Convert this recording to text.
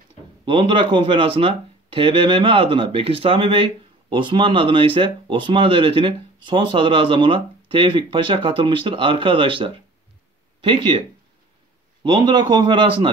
Londra Konferansı'na TBMM adına Bekir Sami Bey, Osmanlı adına ise Osmanlı Devleti'nin son sadrazamı olan Tevfik Paşa katılmıştır arkadaşlar. Peki Londra Konferansı'na